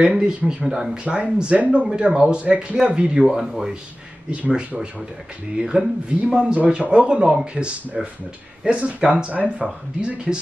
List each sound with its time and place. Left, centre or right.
0.0 s speech: centre
2.0 s speech: centre
2.2 s speech: right
3.3 s speech: centre; by 10.4 s right